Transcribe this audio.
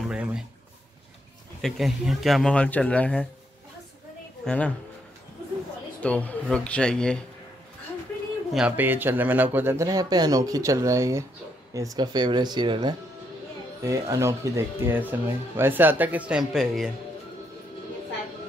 कमरे में। ठीक है, क्या माहौल चल रहा है, है ना। तो रुक जाइए, यहाँ पे ये चल रहा है, मैंने आपको बताया था ना, यहाँ पे अनोखी चल रहा है, ये इसका फेवरेट सीरियल है, तो ये अनोखी देखती है ऐसे में। वैसे आता किस टाइम पे है ये?